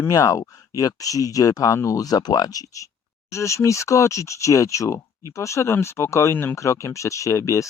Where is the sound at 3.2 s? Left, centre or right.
Left.